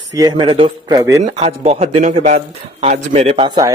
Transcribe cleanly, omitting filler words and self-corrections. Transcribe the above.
ये है मेरा दोस्त प्रवीण, आज बहुत दिनों के बाद आज मेरे पास आया।